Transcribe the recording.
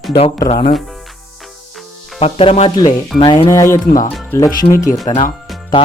ഡോക്ടറാണ്. പത്തരമാറ്റിലെ നയനയായി എത്തുന്ന ലക്ഷ്മി കീർത്തന.